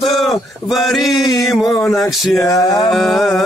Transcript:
το βαρύ μοναξιά.